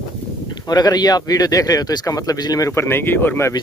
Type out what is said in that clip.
और अगर ये आप वीडियो देख रहे हो तो इसका मतलब बिजली मेरे ऊपर नहीं गिरी और मैं अभी।